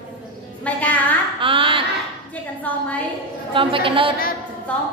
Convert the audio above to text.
ស្មីការអត់? អត់។ ជាកន្សោមអី? សំពេជ្រកណិត។ សន្សំ។